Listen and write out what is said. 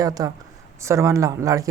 आता सर्वांना लाडकी.